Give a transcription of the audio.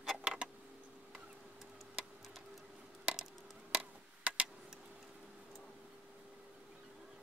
(no speech)